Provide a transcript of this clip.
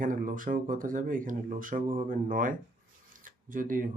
এখানে লসাগু কত যাবে? এখানে লসাগু হবে 9। যদি